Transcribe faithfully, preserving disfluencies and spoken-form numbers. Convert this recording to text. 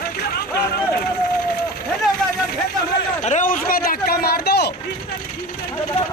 अरे उसमें धक्का मार दो।